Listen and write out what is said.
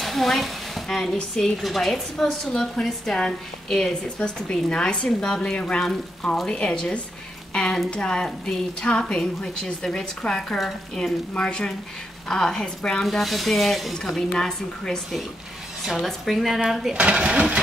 Point, and you see the way it's supposed to look when it's done is it's supposed to be nice and bubbly around all the edges, and the topping, which is the Ritz cracker in margarine, has browned up a bit. It's going to be nice and crispy. So let's bring that out of the oven.